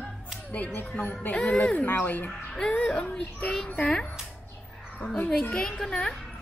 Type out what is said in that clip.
ដេកនៅក្នុងដេកនៅលើខ្នើយ អឺអូនងុយគេងតាអូនងុយគេងកូនណា។